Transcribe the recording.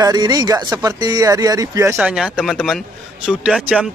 Hari ini nggak seperti hari-hari biasanya teman-teman. Sudah jam